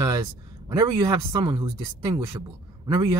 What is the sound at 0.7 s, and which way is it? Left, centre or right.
Speech, centre.